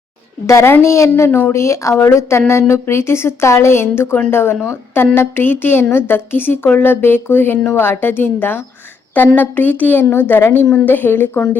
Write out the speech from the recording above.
ಧರಣಿಯನ್ನು ನೋಡಿ ಅವಳು ತನ್ನನ್ನು ಪ್ರೀತಿಸುತ್ತಾಳೆ ಎಂದುಕೊಂಡವನು ತನ್ನ ಪ್ರೀತಿಯನ್ನು ದಕ್ಕಿಸಿಕೊಳ್ಳಬೇಕು ಎನ್ನುವ ಹಠದಿಂದ ತನ್ನ ಪ್ರೀತಿಯನ್ನು ಧರಣಿ ಮುಂದೆ ಹೇಳಿಕೊಂಡಿದ್ದನು.